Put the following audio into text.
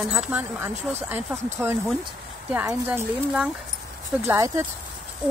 Dann hat man im Anschluss einfach einen tollen Hund, der einen sein Leben lang begleitet.